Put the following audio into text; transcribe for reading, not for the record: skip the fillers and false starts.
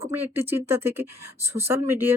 একটি চিন্তা থেকে সোশ্যাল মিডিয়ার।